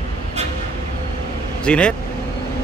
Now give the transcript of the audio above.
Zin hết.